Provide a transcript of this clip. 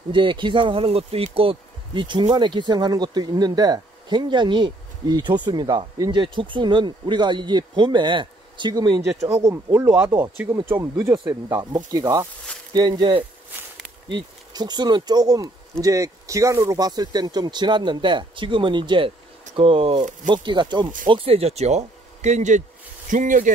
이제 기생하는 것도 있고 이 중간에 기생하는 것도 있는데 굉장히 좋습니다. 이제 죽순은 우리가 이게 봄에 지금은 이제 조금 올라와도 지금은 좀 늦었습니다. 먹기가. 이게 이제 이 죽순은 조금 이제 기간으로 봤을 때는 좀 지났는데 지금은 이제 그 먹기가 좀 억세졌죠. 그게 이제 중력에.